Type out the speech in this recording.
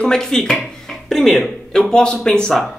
Como é que fica? Primeiro, eu posso pensar.